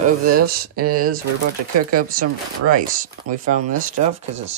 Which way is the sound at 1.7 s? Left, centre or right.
Right.